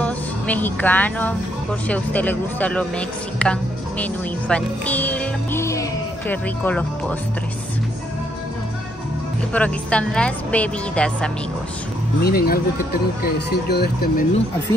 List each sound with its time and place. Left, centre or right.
0.0 s speech: centre
9.5 s speech: centre
12.2 s speech: left